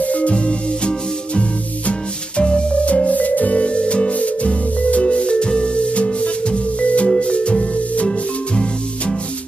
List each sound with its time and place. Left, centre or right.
0.0 s music: left
0.3 s music: left
2.7 s music: left
3.1 s music: left
3.5 s music: left
5.0 s music: left